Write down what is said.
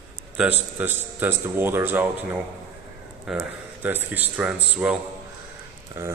Test the waters out, you know, test his strengths as well.